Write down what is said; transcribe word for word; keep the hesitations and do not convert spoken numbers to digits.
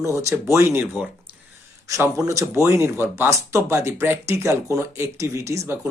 হচ্ছে বই নির্ভর, সম্পূর্ণ হচ্ছে বই নির্ভর, বাস্তববাদী, প্র্যাকটিক্যাল কোনো অ্যাক্টিভিটিস বা কোনো।